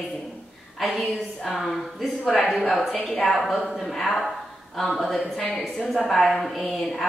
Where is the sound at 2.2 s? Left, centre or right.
Left.